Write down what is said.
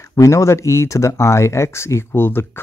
We know that e to the ix equals the